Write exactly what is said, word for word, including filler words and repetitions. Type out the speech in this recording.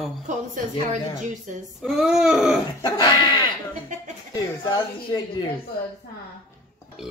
Colton says, how are the juices? Ooh. Juice. How's the chick juice? Bugs, huh?